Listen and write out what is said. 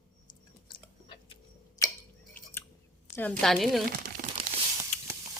น้ำตาลนิดนึง